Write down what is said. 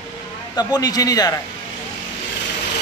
तब वो नीचे नहीं जा रहा है।